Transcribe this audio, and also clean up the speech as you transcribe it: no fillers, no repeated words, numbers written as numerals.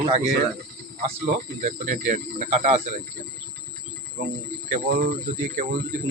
আগে আসলো, কিন্তু এখন ডেড, মানে কাটা আছে লাইনটি আমাদের। এবং কেবল যদি কোনো।